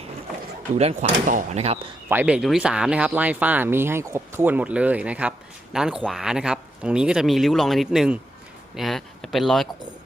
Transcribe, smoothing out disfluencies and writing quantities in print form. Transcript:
ดูด้านขวาต่อนะครับ ไฟเบรกดวงที่3นะครับไล่ฝ้ามีให้ครบถ้วนหมดเลยนะครับ ด้านขวานะครับ ตรงนี้ก็จะมีริ้วรอยนิดนึง นะฮะจะเป็นรอย